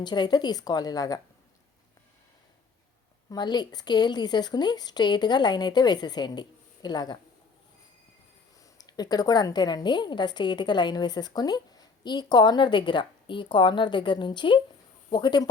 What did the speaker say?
ఇంచులు అయితే తీసుకోవాలి ఇలాగా. మళ్ళీ స్కేల్ తీసేసుకుని స్ట్రైట్గా లైన్ అయితే వేసేసేయండి ఇలాగా. ఇక్కడ కూడా అంతేనండి, ఇలా స్ట్రైట్గా లైన్ వేసేసుకుని ఈ కార్నర్ దగ్గర నుంచి 1.